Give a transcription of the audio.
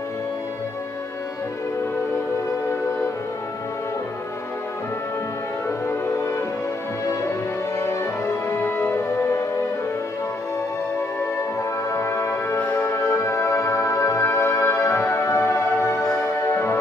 (no speech)